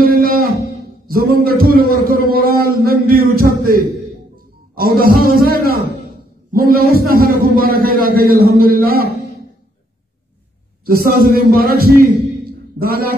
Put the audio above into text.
الحمدلله زمونږ د ټولو ورکرو مورال نن ډېر اوچت دی او د هغه ځای نه مونږ له اوس نه خلک مبارکۍ راکوي. الحمدلله چې ستاسو دې مبارک شي. دا.